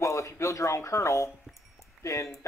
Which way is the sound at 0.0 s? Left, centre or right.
Left.